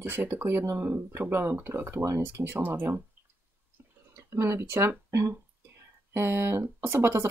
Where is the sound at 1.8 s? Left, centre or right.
Right.